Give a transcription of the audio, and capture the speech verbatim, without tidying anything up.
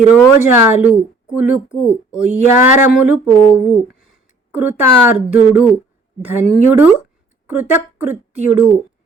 శిరోజాలు కులుకు ఒయ్యారములు పోవు. కృతార్థుడు ధన్యుడు, కృతకృత్యుడు.